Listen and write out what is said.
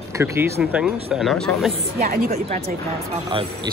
Cookies and things, they're nice, aren't they? Yeah, and you got your breads over there as well.